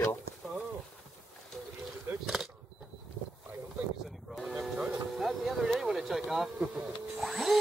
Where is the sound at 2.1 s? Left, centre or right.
Right.